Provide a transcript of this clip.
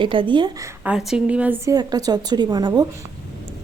এটা দিয়ে আর চিংড়ি মাছ দিয়ে একটা চচ্চড়ি বানাবো।